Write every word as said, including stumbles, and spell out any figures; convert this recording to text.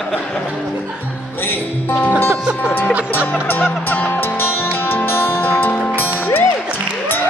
Me.